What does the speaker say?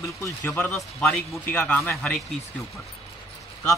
बिल्कुल जबरदस्त बारीक बूटी का काम है हर एक पीस के ऊपर।